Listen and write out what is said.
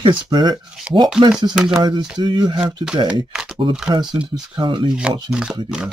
Okay, Spirit, what message and guidance do you have today for the person who's currently watching this video?